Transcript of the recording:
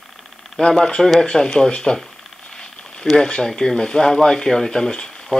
Nämä maksoi 19,90. Vähän vaikea oli tämmöistä.